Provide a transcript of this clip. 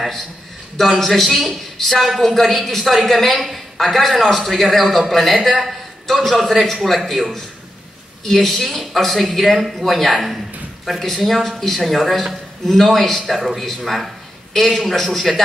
Doncs així s'han conquerit històricament a casa nostra i arreu del planeta tots els drets col·lectius. I així els seguirem guanyant, perquè, senyors i senyores, no és terrorisme, és una societat.